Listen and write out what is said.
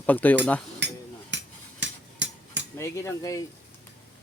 Pagtuyo na. Tuyo na. Maigi lang kay.